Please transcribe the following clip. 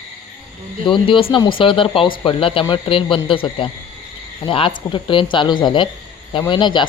2 दिवस ना मुसळधार पाऊस पडला, त्यामुळे ट्रेन बंदच होत्या आणि आज कुठे ट्रेन चालू झाल्यात, त्यामुळे ना जास्त.